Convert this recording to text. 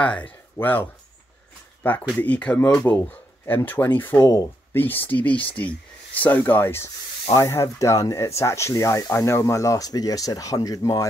Right, well, back with the Ecomobl M24, beastie beastie. So guys, I have done, it's actually, I know my last video said 100